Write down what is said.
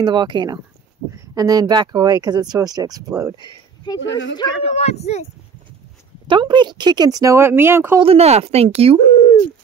The volcano. And then back away because it's supposed to explode. Hey, first time to watch this. Don't be kicking snow at me. I'm cold enough. Thank you.